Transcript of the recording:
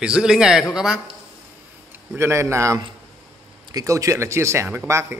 Phải giữ lấy nghề thôi các bác. Cho nên là cái câu chuyện là chia sẻ với các bác thì.